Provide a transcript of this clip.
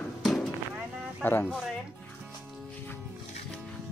Arang.